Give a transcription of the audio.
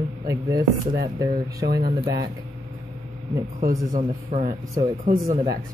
Like this so that they're showing on the back and it closes on the front. So it closes on the back so